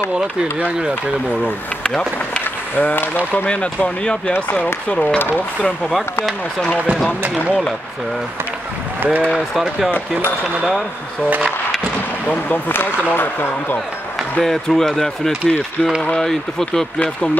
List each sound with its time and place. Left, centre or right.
0.1 s speech: centre
1.8 s run: left
2.7 s speech: left
3.4 s speech: left
4.3 s speech: left
4.8 s speech: left
9.0 s speech: right
12.3 s speech: left
12.7 s speech: left
14.4 s speech: centre